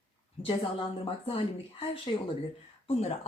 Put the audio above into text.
Cezalandırmak, zalimlik, her şey olabilir. Bunları